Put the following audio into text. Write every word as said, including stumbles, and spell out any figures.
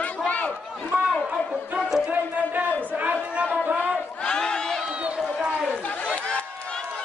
មកឲ្យគគ្រប់ទៅជ្រៃមែនទេស្អាតណាស់បងប្អូន។